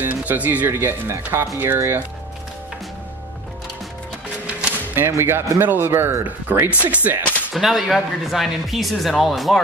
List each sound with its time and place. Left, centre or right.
0.0 s speech: right
4.9 s speech: right
6.8 s speech: right
7.5 s speech: centre